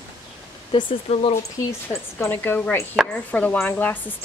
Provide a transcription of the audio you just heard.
This is the little piece that's going to go right here for the wine glasses.